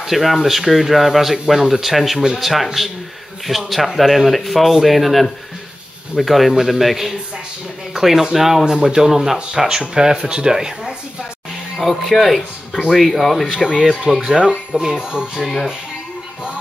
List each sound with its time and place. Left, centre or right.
0.0 s speech: centre
11.8 s speech: centre
13.6 s speech: centre